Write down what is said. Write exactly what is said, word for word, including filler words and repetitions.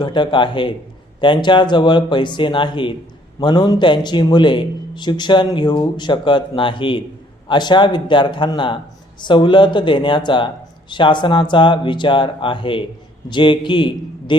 घटक आहेत, त्यांच्याजवळ पैसे नाहीत म्हणून त्यांची मुले शिक्षण घेऊ शकत नाहीत. अशा विद्यार्थ्यांना सवलत देण्याचा शासनाचा विचार आहे, जे की.